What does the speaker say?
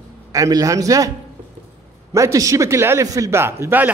اعمل الهمزة، ما تشبك الألف في الباء، الباء.